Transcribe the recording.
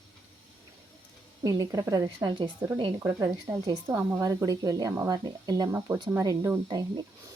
వీళ్ళు ఇక్కడ ప్రదక్షిణాలు చేస్తారు. నేను కూడా ప్రదక్షిణాలు చేస్తూ అమ్మవారి గుడికి వెళ్ళి అమ్మవారిని, ఎల్లమ్మ పోచమ్మ రెండు ఉంటాయండి.